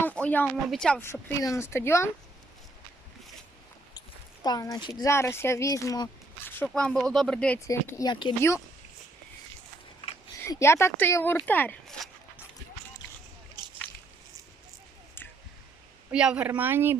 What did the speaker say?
Я вам обіцяв, що приїду на стадіон. Так, значить, зараз я візьму, щоб вам було добре дивитися, як я б'ю. Я так-то є воротар. Я в Германії.